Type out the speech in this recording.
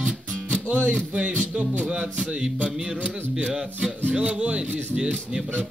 Ой, вей, что пугаться и по миру разбегаться, с головой и здесь не.